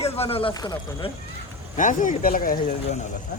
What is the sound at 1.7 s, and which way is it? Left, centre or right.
Speech, left.